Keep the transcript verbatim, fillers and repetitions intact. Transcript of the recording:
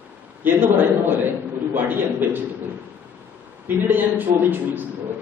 എന്ന് പറയുന്ന പോലെ ഒരു വടി അങ്ങ് വെച്ചിട്ട് പോയി. പിന്നീട് ഞാൻ ചോദിച്ചു ഈ സംഭവം.